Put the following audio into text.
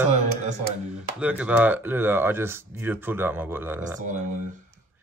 That's all I needed. Look at that. Look at that. You just pulled out my book like that. That's the one I wanted.